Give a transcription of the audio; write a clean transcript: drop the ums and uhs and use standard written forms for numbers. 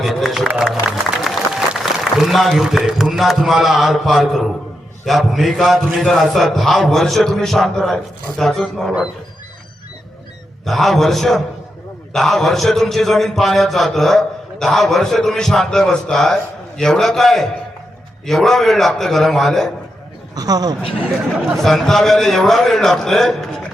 घेतल्याशिवाय राहणार नाही. पुन्हा घेऊ ते, पुन्हा तुम्हाला आर पार करू. या भूमिका तुम्ही जर असं 10 वर्ष तुम्ही शांत राहील, त्याच नाव वाटत. 10 वर्ष, 10 वर्ष तुमची जमीन पाण्यात जात, 10 वर्ष तुम्ही शांत बसताय. एवढं काय, एवढा वेळ लागतं गरम आले संताव्याला, एवढा वेळ लागतोय.